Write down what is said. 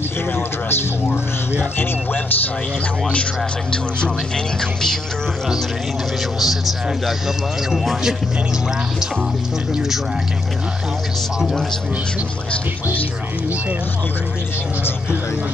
Email address for any website you can watch traffic to and from it, any computer that an individual sits at, you can watch it, any laptop that you're tracking, you can follow it as it moves from place to place throughout the world. You can read anyone's email.